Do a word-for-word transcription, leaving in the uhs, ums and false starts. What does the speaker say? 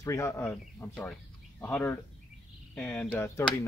Three, uh, I'm sorry, a hundred and thirty.